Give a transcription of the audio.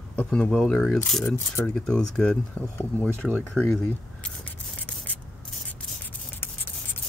Up in the weld area is good. Try to get those good. That'll hold moisture like crazy.